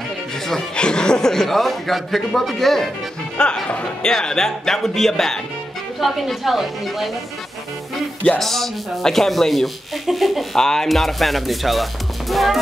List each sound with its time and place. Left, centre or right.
0.5 s a man's voice: centre
3.6 s speech: left
4.1 s a man's voice: centre
8.3 s speech: centre
10.6 s a man's voice: centre